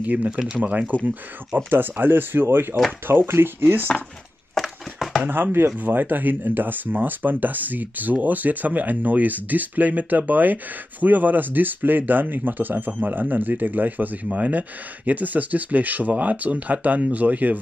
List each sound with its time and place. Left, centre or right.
0.0 s speech: right
1.7 s speech: right
4.6 s a sound: centre
5.2 s speech: right
5.8 s speech: right